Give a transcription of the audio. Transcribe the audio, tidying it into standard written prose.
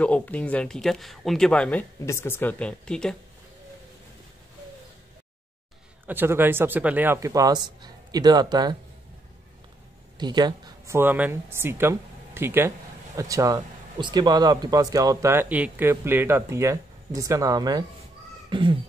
Openings हैं, ठीक है, उनके बारे में डिस्कस करते हैं, ठीक है। अच्छा तो गाइस सबसे पहले आपके पास इधर आता है, ठीक है, फोरामेन सीकम, ठीक है। अच्छा उसके बाद आपके पास क्या होता है, एक प्लेट आती है जिसका नाम है।